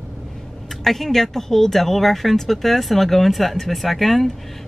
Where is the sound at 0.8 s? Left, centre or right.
Centre.